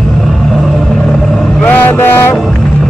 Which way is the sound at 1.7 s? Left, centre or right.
Left.